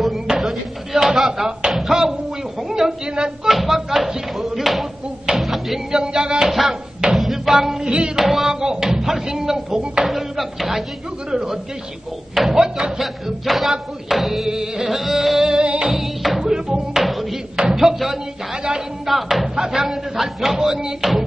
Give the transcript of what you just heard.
무서지 뚜려하다 좌우의 홍령기는 꽃밭같이 버려붙고 30명자가 창 일광리로하고 80명 봉두열각 자기규그를 얻게시고 어떻게 급쳐잡고 시울봉들이 벽천이 잦아진다. 사상을 살펴보니.